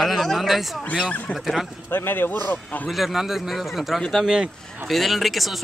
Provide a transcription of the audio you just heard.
Alan Hernández, medio lateral. Soy medio burro. Will Hernández, medio central. Yo también. Fidel Enríquez, soy.